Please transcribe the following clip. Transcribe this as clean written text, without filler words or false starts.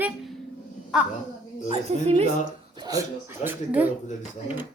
Sesimiz Öğretmen bir daha kaç tekrar oku dedi sana?